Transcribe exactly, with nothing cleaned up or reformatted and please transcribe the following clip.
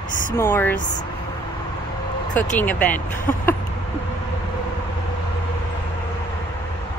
S'mores cooking event.